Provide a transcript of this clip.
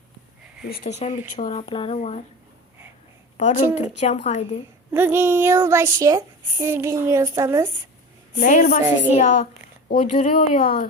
Muhteşem bir çorapları var. Pardon, Türkçem kaydı. Bugün yılbaşı, siz bilmiyorsanız. Ne yılbaşısı ya? Uyduruyor ya.